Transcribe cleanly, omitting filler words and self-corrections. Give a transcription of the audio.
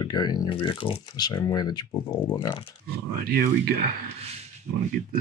Go in your vehicle the same way that you pulled the old one out. Alright, here we go. You want to get this.